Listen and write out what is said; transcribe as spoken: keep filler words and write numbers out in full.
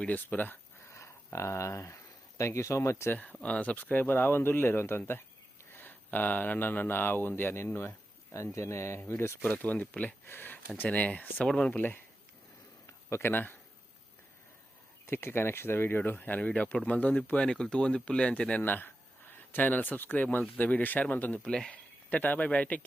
Videos ಪೂರ. Thank you so much. Subscriber ಆವೊಂದುಲ್ಲೇರು ಅಂತಂತೆ. ನನ್ನ ನನ್ನ ಆ ಒಂದು ಯಾನ್ ಎನ್ನುವೆ. ಅಂಚನೆ ವೀಡಿಯೋಸ್ ಪೂರ ತೂವೊಂದಿಪ್ಪುಲೆ, ಅಂಚನೆ ಸಪೋರ್ಟ್ ಮನ್ಪುಲೆ, ಓಕೆನಾ? ತಿಕ್ಕ ಕನೆಕ್ಷದ ವೀಡಿಯೋಡು ಯಾನ್ ವೀಡಿಯೋ ಅಪ್ಲೋಡ್ ಮಲ್ತೊಂದಿಪ್ಪು, ನಿಕುಲು ತೂವೊಂದಿಪ್ಪುಲೆ. ಅಂಚನೆ ಎನ್ನ channel subscribe ಮಲ್ತದ, video share ಮಲ್ತೊಂದಿಪ್ಪುಲೆ. Tata, bye bye, take.